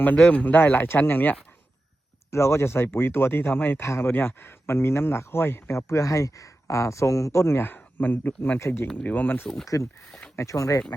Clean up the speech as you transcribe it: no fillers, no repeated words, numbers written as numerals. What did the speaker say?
มันเริ่มได้หลายชั้นอย่างเนี้ย เราก็จะใส่ปุ๋ยตัวที่ทำให้ทางตัวเนี้ยมันมีน้ำหนักห้อยนะครับ เพื่อให้ ทรงต้นเนี่ยมันขยิงหรือว่ามันสูงขึ้นในช่วงแรกนะ